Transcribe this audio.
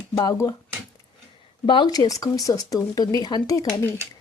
బాగు చేసుకోవాల్సి వస్తూ ఉంటుంది. అంతేకాని